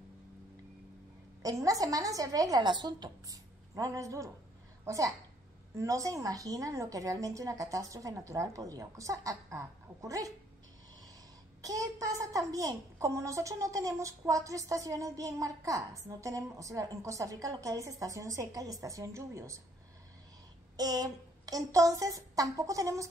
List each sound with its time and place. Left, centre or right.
1.4 s speech: right
3.3 s a woman's voice: right
11.6 s a woman's voice: right
20.7 s speech: right